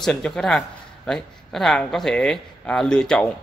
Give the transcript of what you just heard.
Cho khách hàng. Đấy, khách hàng có thể lựa chọn.